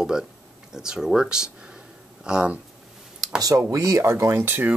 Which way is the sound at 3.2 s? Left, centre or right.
Right.